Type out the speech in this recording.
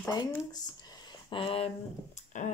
Things.